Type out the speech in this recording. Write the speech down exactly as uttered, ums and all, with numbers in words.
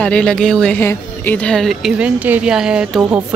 सारे लगे हुए हैं। इधर इवेंट एरिया है, तो होपफुली।